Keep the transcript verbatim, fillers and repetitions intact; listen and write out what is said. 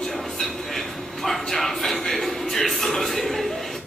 팔 장 질서.